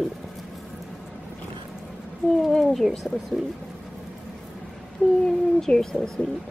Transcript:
And you're so sweet. And you're so sweet.